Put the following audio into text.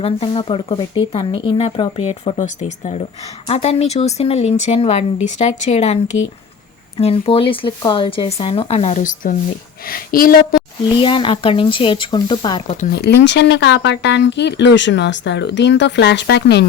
బలవంతంగా పడుకోబెట్టి తన్ని ఇన్అప్రోప్రియేట్ ఫొటోస్ తీస్తాడు. అతన్ని చూసిన లించెన్ వాడిని డిస్ట్రాక్ట్ చేయడానికి నేను పోలీసులకు కాల్ చేశాను అని అరుస్తుంది. ఈలోపు లియాన్ అక్కడి నుంచి ఏడ్చుకుంటూ పారిపోతుంది. లించెన్ని కాపాడటానికి లూషన్ వస్తాడు. దీంతో ఫ్లాష్ బ్యాక్ నేను.